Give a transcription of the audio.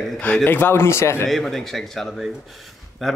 Ik weet het. Ik wou het niet zeggen. Nee, maar ik denk, ik zeg het zelf even. Dan heb